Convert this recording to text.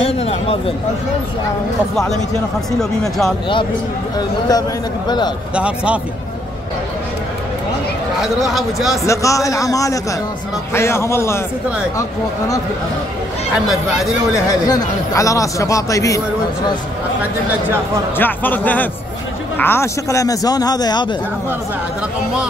قفله على 250 لو بي مجال. يا متابعينك ببلاش. ذهب صافي. بعد روح أبو جاسم. لقاء العمالقة حياهم الله. أقوى قناة بالعالم. محمد بعد له ولا هلي. على راس شباب طيبين. أقدم لك جعفر. جعفر الذهب عاشق الأمازون هذا يابا. جعفر بعد رقم.